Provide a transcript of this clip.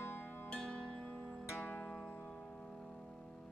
(no speech)